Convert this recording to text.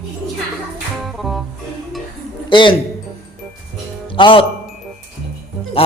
In. Out.